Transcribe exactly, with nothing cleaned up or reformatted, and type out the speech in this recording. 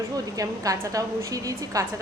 ওদিকে আমি কাঁচাটাও বসিয়ে দিয়েছি, কাঁচাটা।